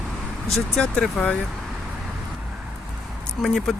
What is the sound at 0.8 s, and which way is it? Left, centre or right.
Speech, centre.